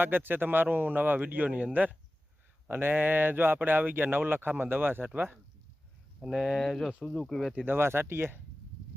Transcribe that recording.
સ્વાગત છે તમારું નવા વિડીયોની અંદર. અને જો આપણે આવી ગયા નવલખામાં દવા છાંટવા, અને જો સુઝુકી વેથી દવા છાંટીએ.